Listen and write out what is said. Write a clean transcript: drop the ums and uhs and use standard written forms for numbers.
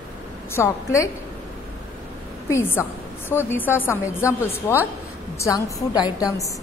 chocolate, pizza. So these are some examples for junk food items.